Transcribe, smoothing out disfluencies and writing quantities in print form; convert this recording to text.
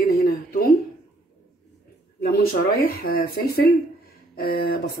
هنا توم، ليمون شرايح، فلفل، بصل.